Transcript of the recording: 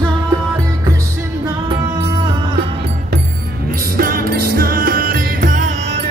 Hare Krishna, Krishna Krishna, Hare Hare.